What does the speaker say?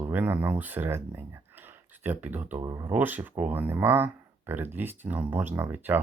Половина на усереднення. Я підготовив гроші, в кого нема, перед лістінгом можна витягувати.